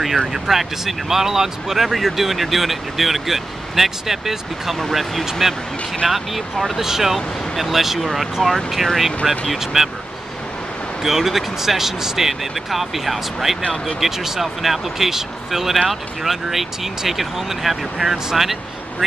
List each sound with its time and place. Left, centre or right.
0.3 s speech: centre
11.0 s speech: centre
13.6 s speech: left
13.9 s speech: centre